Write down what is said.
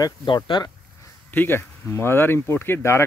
Daughter, ठीक है, mother import के डायरेक्ट।